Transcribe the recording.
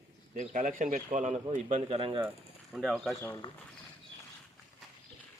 రేపు కలెక్షన్ పెట్టుకోవాలనుకో ఇబ్బందికరంగా ఉండే అవకాశం ఉంది.